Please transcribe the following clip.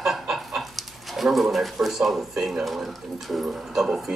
I remember when I first saw The Thing, I went into a double feature.